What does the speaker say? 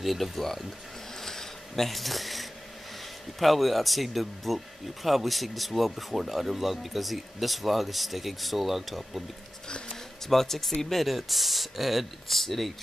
In the vlog. Man, you probably not seeing the you probably seeing this vlog before the other vlog because this vlog is taking so long to upload because it's about 16 minutes and it's in